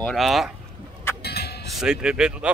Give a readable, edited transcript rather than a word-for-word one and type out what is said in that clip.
Bora! Sem ter medo da